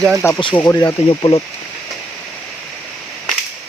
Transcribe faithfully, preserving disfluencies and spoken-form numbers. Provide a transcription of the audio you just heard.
Dyan, tapos kukunin natin yung pulot.